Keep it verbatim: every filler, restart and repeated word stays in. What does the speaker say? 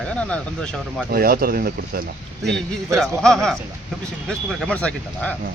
ನಾನು ಸಂತೋಷ್ ಅವರು ಮಾತು ಅಲ್ಲ, ಯಾವ ಥರದಿಂದ ಕೊಡ್ತಾ ಇಲ್ಲ? ಈ- ಈ ಥರ ಹಾಂ ಹಾಂ ಫೇಸ್ಬುಕ್ ಕಮೆಂಟ್ಸ್ ಹಾಕಿದ್ದಲ್ಲ.